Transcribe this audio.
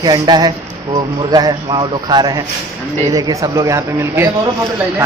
अंडा है, वो मुर्गा है, वहाँ वो लोग खा रहे हैं। ये देखिए सब लोग यहाँ पे मिलके।